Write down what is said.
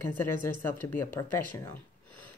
Considers herself to be a professional.